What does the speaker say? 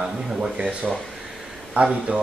Mismo, igual que esos hábitos.